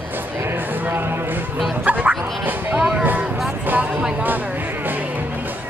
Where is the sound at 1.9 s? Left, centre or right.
Right.